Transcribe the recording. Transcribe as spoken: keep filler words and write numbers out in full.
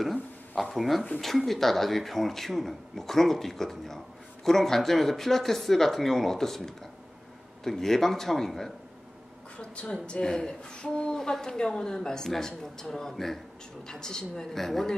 아프면 좀 참고 있다가 나중에 병을 키우는 뭐 그런 것도 있거든요. 그런 관점에서 필라테스 같은 경우는 어떻습니까? 또 예방 차원인가요? 그렇죠. 이제 네. 후 같은 경우는 말씀하신 것처럼 네. 주로 다치신 후에는 네, 병원을